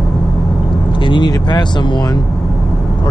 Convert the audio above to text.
And you need to pass someone or